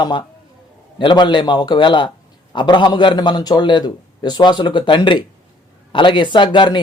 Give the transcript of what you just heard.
నిలబడలేమా? ఒకవేళ అబ్రహాము గారిని మనం చూడలేదు, విశ్వాసులకు తండ్రి. అలాగే ఇస్సాక్ గారిని.